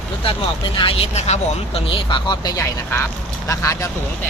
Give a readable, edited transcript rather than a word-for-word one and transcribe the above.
ชุดตัดหมอกเป็น RS นะครับผมตัวนี้ฝาครอบจะใหญ่นะครับ ราคาจะสูงแต่